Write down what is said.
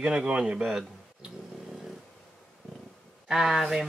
You're gonna go on your bed. Ave.